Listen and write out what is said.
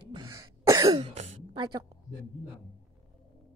Pacok. Dan bilang.